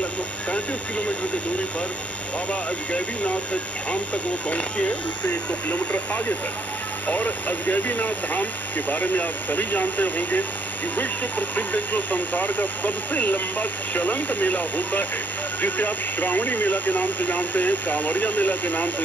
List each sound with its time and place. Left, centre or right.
0.5 s speech: left
3.9 s speech: left
5.3 s speech: left